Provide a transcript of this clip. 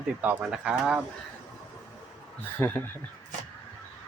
ติดต่อมานะครับ